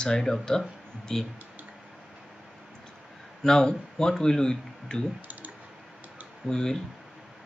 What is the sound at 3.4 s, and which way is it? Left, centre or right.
Speech, centre.